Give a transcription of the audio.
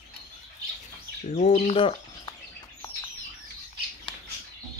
Seconda.